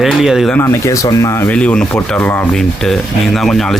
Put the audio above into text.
வேலி அதுக்கு தான் நான் அன்றைக்கே சொன்னேன், வேலி ஒன்று போட்டுடலாம் அப்படின்ட்டு. நீ தான் கொஞ்சம்.